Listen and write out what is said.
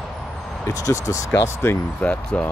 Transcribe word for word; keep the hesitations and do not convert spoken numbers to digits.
It's just disgusting that uh,